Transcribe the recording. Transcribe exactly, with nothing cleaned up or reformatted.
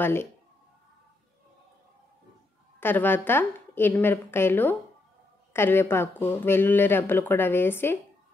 తర్వాత ఎండుమిరపకాయలు, కరివేపాకు, వెల్లుల్లి రెబ్బలు కూడా వేసి.